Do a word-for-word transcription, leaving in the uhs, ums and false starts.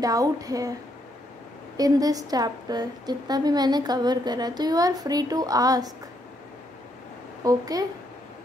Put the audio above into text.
Doubt है in this chapter, जितना भी मैंने कवर करा, तो you are free to ask, okay.